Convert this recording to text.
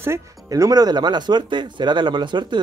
El número de la mala suerte será de la mala suerte.